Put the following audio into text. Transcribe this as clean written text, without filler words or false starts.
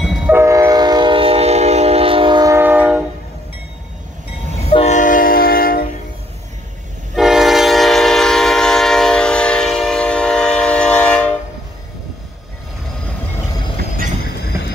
(no speech)